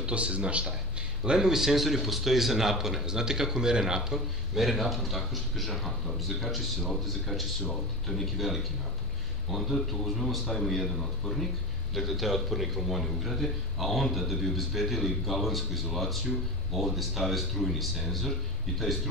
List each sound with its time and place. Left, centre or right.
0.0 s a man's voice: right; by 18.3 s centre